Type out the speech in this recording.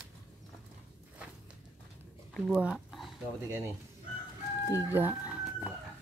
2, 2, 3 ini. 3. 2.